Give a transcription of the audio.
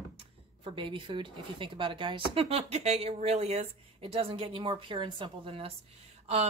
for baby food, if you think about it, guys. Okay, it really is. It doesn't get any more pure and simple than this.